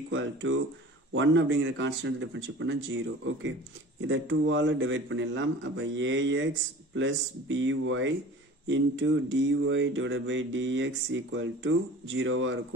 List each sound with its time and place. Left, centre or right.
0.1 s speech: right
4.0 s speech: right